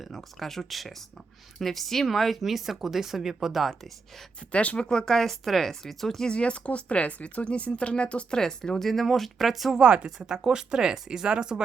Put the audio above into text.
Скажу чесно. Не всі мають місце, куди собі податись. Це теж викликає стрес, відсутність зв'язку — стрес, відсутність інтернету — стрес. Люди не можуть працювати, це також стрес. І зараз у